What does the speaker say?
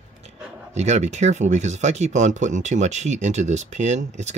You got to be careful because if I keep on putting too much heat into this pin, it's